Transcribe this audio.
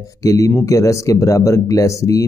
कि लीमू के रस के बराबर ग्लिसरीन।